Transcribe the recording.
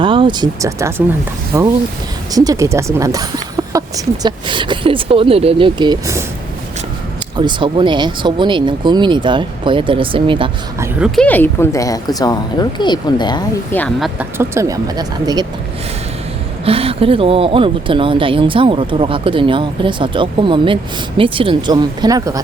아우, 진짜 짜증난다. 어우, 진짜 개 짜증난다. 진짜. 그래서 오늘은 여기 우리 서분에 있는 국민이들 보여드렸습니다. 아, 요렇게야 이쁜데, 그죠? 요렇게 이쁜데, 아, 이게 안 맞다. 초점이 안 맞아서 안 되겠다. 아, 그래도 오늘부터는 이제 영상으로 돌아갔거든요. 그래서 조금은 며칠은 좀 편할 것 같아요.